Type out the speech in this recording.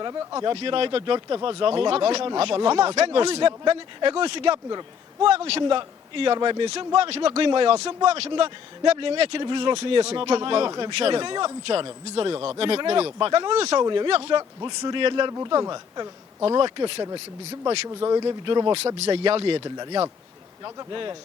Ya bir ayda dört defa zam olur mu kardeşim? Abi Allah Ama ben onu ben egoistlik yapmıyorum. Bu arkadaşım da iyi arabaya binsin, bu arkadaşım da kıymayı alsın, bu arkadaşım da ne bileyim etini pirzolasını yesin Bana çocuklar. yok hemşerim. Bize yok. İmkanı yok. Bizlere yok abi. Emeklere yok. Ben onu savunuyorum. Yoksa Bu Suriyeliler burada mı? Evet. Allah göstermesin, bizim başımıza öyle bir durum olsa bize yal yedirler, yal.